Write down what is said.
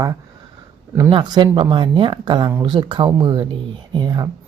น้ำหนักเส้นประมาณเนี้ยกำลังรู้สึกเข้ามือดีนี่นะครับ